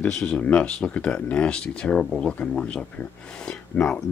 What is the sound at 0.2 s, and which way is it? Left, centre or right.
Speech, centre.